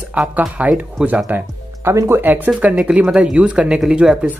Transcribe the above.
आपका हाइड हो जाता है। अब इनको एक्सेस करने के लिए, मतलब यूज करने के लिए जो